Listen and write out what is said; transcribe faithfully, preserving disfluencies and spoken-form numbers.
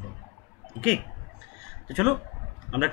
ওকে, তো চলো আমরা।